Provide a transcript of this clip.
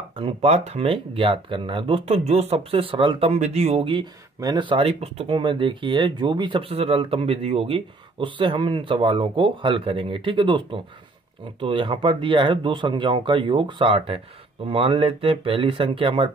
अनुपात हमें ज्ञात करना है। दोस्तों जो सबसे सरलतम विधि होगी, मैंने सारी पुस्तकों में देखी है, जो भी सबसे सरलतम विधि होगी उससे हम इन सवालों को हल करेंगे। ठीक है दोस्तों, तो यहाँ पर दिया है दो संख्याओं का योग 60 है, तो मान लेते हैं पहली संख्या हमारे